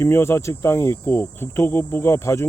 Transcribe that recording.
김 여사 측 땅이 있고 국토부가 봐준.